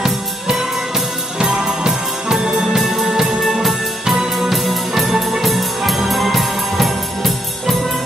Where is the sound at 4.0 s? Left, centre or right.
Centre.